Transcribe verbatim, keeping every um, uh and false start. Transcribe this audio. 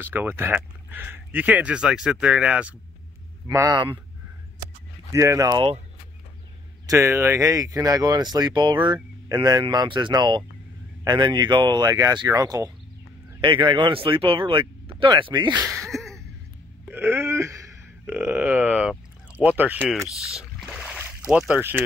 Just go with that. You can't just like sit there and ask mom, you know, to like, hey, can I go on a sleepover? And then mom says no. And then you go like ask your uncle, hey, can I go on a sleepover? Like, don't ask me. uh, what are shoes? What are shoes?